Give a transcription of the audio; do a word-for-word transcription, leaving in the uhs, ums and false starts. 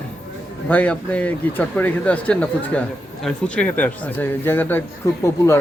ভাই, আপনি কি চটপটি খেতে আসছেন না ফুচকা? আমি ফুচকা খেতে আসছি। আচ্ছা, এই জায়গাটা খুব পপুলার।